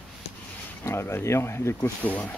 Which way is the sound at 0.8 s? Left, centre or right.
Left.